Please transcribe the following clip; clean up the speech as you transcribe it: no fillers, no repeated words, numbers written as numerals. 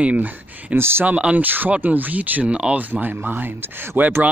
In some untrodden region of my mind, where